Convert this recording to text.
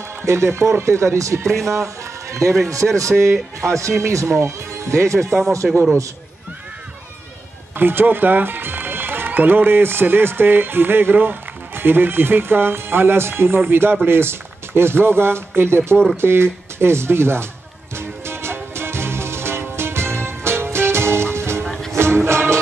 El deporte es la disciplina de vencerse a sí mismo. De eso estamos seguros. Bichota, colores celeste y negro, identifican a las inolvidables. Eslogan: el deporte es vida.